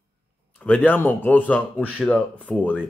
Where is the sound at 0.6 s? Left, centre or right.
Left.